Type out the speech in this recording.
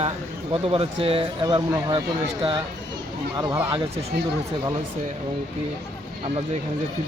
গতবারের চেয়ে এবার মনে হয় পরিবেশটা আরও ভালো, আগের চেয়ে সুন্দর হয়েছে, ভালো হয়েছে। এবং কি আমরা যে এখানে যে।